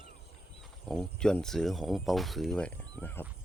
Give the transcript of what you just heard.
หงจวนสือหงเปาสือไว้นะครับ